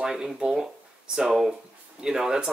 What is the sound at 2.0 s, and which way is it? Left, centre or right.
Speech, centre.